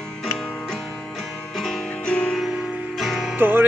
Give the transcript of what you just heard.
তোর।